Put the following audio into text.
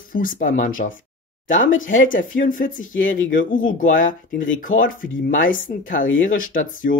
Fußballmannschaft. Damit hält der 44-jährige Uruguayer den Rekord für die meisten Karrierestationen.